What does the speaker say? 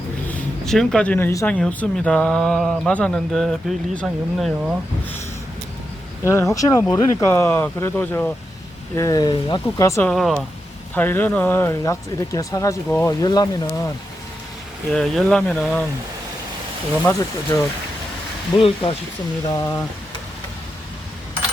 지금까지는 이상이 없습니다. 맞았는데 별 이상이 없네요. 예, 혹시나 모르니까 그래도 약국 가서 타이레놀 약 이렇게 사가지고 열나면은 저거 먹을까 싶습니다.